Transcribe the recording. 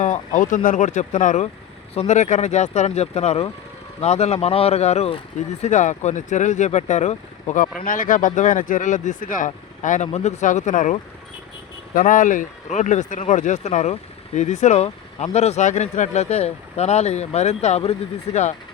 అవుతుందని కూడా చెప్తున్నారు. సుందరీకరణ చేస్తారని చెప్తున్నారు. నాదెండ్ల మనోహర్ గారు ఈ దిశగా కొన్ని చర్యలు చేపట్టారు. ఒక ప్రణాళికాబద్ధమైన చర్యల దిశగా ఆయన ముందుకు సాగుతున్నారు. తెనాలి రోడ్లు విస్తరణ కూడా చేస్తున్నారు. ఈ దిశలో అందరూ సహకరించినట్లయితే తెనాలి మరింత అభివృద్ధి దిశగా.